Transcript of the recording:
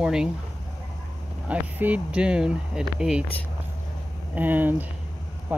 Morning. I feed Dune at 8, and by